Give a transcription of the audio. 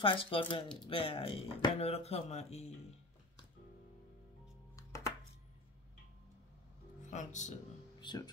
Faktisk godt være noget, der kommer i fremtiden.